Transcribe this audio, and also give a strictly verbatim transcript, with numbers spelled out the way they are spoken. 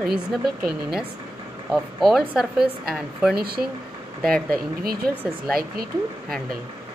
Reasonable cleanliness of all surface and furnishing that the individuals is likely to handle.